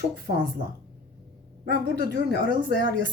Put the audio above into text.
Çok fazla. Ben burada diyorum ya, aranızda eğer